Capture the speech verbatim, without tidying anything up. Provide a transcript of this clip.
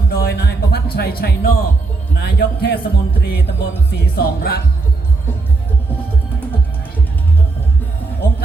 โดยนายประพัฒน์ชัยชัยนอก นายกเทศมนตรีตำบลศรีสองรัก องค์